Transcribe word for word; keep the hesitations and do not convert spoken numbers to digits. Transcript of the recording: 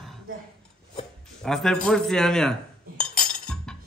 Da. Asta e porția mea.